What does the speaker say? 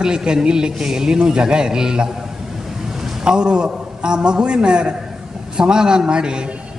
ನಿಲ್ಲಲಿಕ್ಕೆ ಎಲ್ಲಿನೂ ಜಾಗ ಇರಲಿಲ್ಲ. ಅವರು ಆ ಮಗುವಿನ ಸಮಾಧಾನ ಮಾಡಿ.